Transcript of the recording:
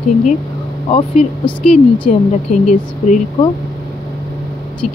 रखेंगे और फिर उसके नीचे हम रखेंगे इस फ्रिल को, ठीक।